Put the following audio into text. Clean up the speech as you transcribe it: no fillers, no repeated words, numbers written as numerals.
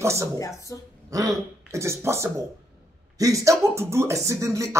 Possible. It is possible. He is able to do exceedingly.